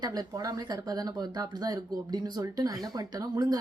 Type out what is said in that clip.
Tablet போடாமலே கருப்பாக தானே போகிறதா, அப்படி தான் இருக்கும் அப்படின்னு சொல்லிட்டு நான் என்ன பண்ணிட்டேன்னா முழுங்க.